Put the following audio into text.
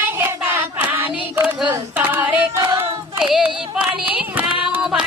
हेर्दा पानीको झोल तरेको, त्यही पनि खाउँ।